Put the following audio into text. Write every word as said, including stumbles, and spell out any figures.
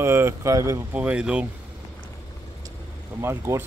Kaj bi pa povedal? Ko imaš gor.